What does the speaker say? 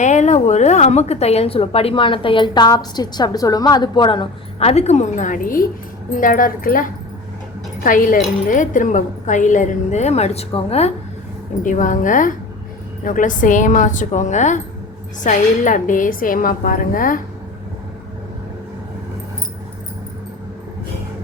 மேலே ஒரு அமுக்கு தையல்னு சொல்லுவோம், படிமான தையல், டாப் ஸ்டிச் அப்படி சொல்லுவோமா, அது போடணும். அதுக்கு முன்னாடி இந்த இடம் இருக்குல்ல, கையிலேருந்து திரும்ப கையிலேருந்து மடிச்சுக்கோங்க. இப்படி வாங்க, எனக்குள்ளே சேமாக வச்சுக்கோங்க. சைடில் அப்படியே சேமாக பாருங்கள்.